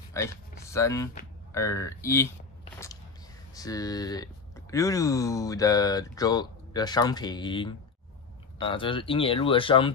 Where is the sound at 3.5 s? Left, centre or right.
Centre.